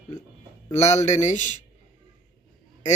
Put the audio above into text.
Lal Danish.